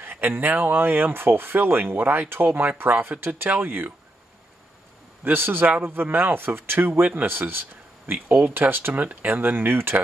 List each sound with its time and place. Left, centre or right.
0.0 s speech: right
5.2 s speech: right
8.9 s speech: right